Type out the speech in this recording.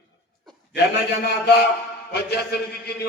ज्यांना ज्यांना आता पंचायत समितीची.